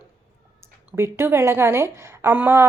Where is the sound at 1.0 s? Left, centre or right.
Right.